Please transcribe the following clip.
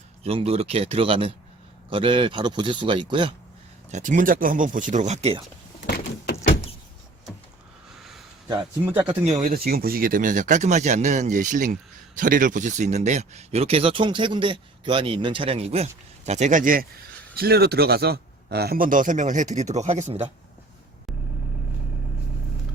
이 정도 이렇게 들어가는 거를 바로 보실 수가 있고요. 자, 뒷문짝도 한번 보시도록 할게요. 자, 뒷문짝 같은 경우에도 지금 보시게 되면 깔끔하지 않는 이제 실링 처리를 보실 수 있는데요. 이렇게 해서 총 세 군데 교환이 있는 차량이고요. 자, 제가 이제 실내로 들어가서 한 번 더 설명을 해 드리도록 하겠습니다.